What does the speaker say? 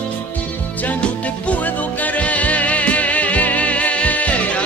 Ya no te puedo querer.